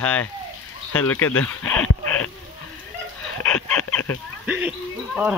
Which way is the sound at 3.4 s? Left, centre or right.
Centre.